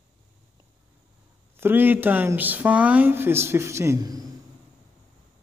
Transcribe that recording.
3 times 5 is 15.